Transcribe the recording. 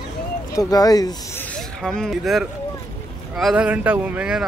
तो गाइस हम इधर आधा घंटा घूमेंगे ना।